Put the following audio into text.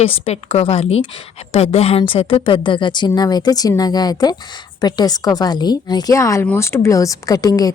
చేసి పెట్టుకోవాలి. పెద్ద హ్యాండ్స్ అయితే పెద్దగా, చిన్నవైతే చిన్నగా అయితే పెట్టేసుకోవాలి. మనకి almost blouse cutting అయితే.